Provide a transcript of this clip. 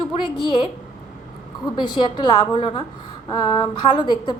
দুপুরে গিয়ে খুব বেশি একটা লাভ হলো না, ভালো দেখতে।